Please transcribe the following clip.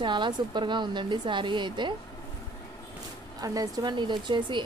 చాలా సూపర్గా ఉందండి శారీ అయితే. And next one ఇది వచ్చేసి.